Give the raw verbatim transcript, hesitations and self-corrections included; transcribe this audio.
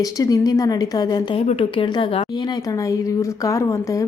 ಎಷ್ಟು ದಿನದಿಂದ ನಡೀತಾ ಇದೆ ಅಂತ ಹೇಳ್ಬಿಟ್ಟು ಕೇಳಿದಾಗ, ಏನಾಯ್ತಣ್ಣ ಇದು ಇವ್ರ ಕಾರು ಅಂತ.